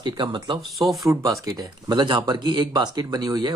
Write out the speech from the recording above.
का मतलब 100 fruit basket है, मतलब जहां पर की एक बास्केट बनी हुई है।